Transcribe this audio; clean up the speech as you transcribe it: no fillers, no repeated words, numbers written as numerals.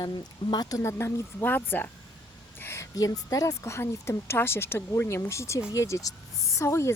Ma to nad nami władzę. Więc teraz, kochani, w tym czasie szczególnie musicie wiedzieć, co jest.